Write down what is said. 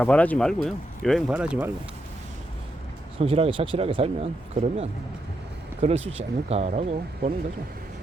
바라지 말고요. 요행 바라지 말고 성실하게 착실하게 살면 그러면 그럴 수 있지 않을까라고 보는 거죠.